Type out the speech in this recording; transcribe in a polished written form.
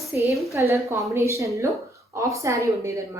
Same colour కాంబినేషన్లో half sari ఉండేదన్నమాట.